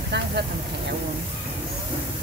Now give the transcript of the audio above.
Răng hết thằng thẹo rồi.